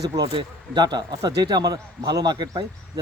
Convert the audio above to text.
প্লটে data, অর্থাৎ যেটা আমার ভালো মার্কেট পাই।